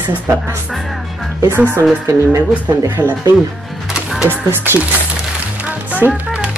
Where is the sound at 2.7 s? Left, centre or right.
Right.